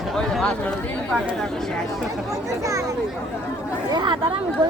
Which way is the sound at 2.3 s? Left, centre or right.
Right.